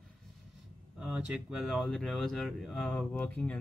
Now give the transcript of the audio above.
Check whether all the drivers are working.